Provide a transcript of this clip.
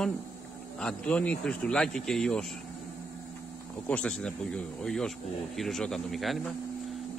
Αντώνη Χριστουλάκη και υιός. Ο Κώστας ήταν ο γιος που χειριζόταν το μηχάνημα.